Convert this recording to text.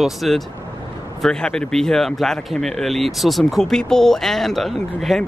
Exhausted. Very happy to be here. I'm glad I came here early. Saw some cool people, and I'm heading